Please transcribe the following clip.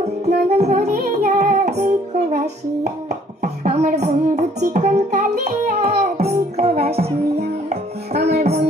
নয়ন ভরিয়া দেখো আসিয়া, আমার বন্ধু চিকন কালিয়া দেখো আসিয়া, আমার।